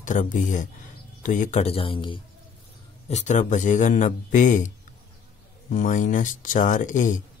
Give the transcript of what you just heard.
तरफ भी है, तो ये कट जाएंगे। इस तरफ बचेगा 90 माइनस 4a।